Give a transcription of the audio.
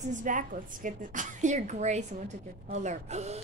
Is back. Let's get this. You're gray. Someone took your color.